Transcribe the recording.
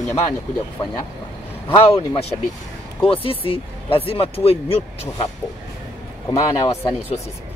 Unyamani kuja kufanya. Hao ni mashabiki. Kwa sisi lazima tuwe neutral hapo, kwa maana ya wasanii, sio sisi.